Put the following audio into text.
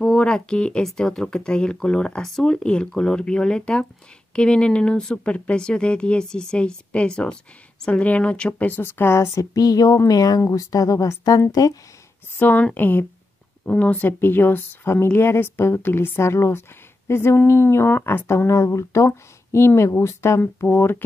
Por aquí este otro que trae el color azul y el color violeta, que vienen en un super precio de 16 pesos. Saldrían 8 pesos cada cepillo. Me han gustado bastante. Son unos cepillos familiares, puedo utilizarlos desde un niño hasta un adulto y me gustan porque